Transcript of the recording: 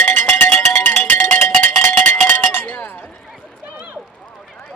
Yeah.